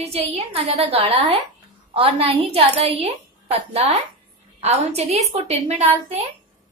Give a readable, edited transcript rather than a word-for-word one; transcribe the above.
चाहिए, ना ज्यादा गाढ़ा है और ना ही ज्यादा ये पतला है। अब हम चलिए इसको टिन में डालते हैं।